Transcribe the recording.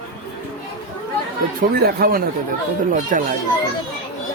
তো ছবি দেখাবো না তোদের, তোদের লজ্জা লাগবে।